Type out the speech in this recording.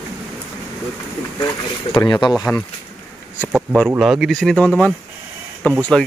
Ternyata lahan spot baru lagi di sini teman-teman. Tembus lagi.